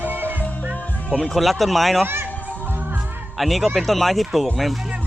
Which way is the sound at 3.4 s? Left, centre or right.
Centre.